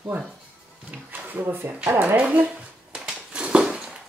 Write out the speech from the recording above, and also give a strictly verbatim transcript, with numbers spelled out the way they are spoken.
Voilà. Donc, je vais refaire à la règle.